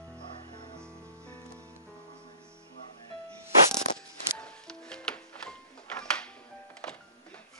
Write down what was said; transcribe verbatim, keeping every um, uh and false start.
Так, спутники, они находятся на высоте на орбите на высоте порядка тридцати пяти тысяч километров от Земли.